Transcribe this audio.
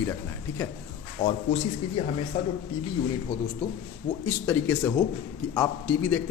रखना है, ठीक है। और कोशिश कीजिए हमेशा जो टीवी यूनिट हो दोस्तों वो इस तरीके से हो कि आप टीवी देखते।